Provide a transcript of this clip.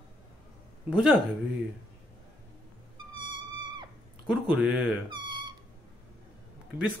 भुजा खेबी? कुरकुरे कि बिस्कुट?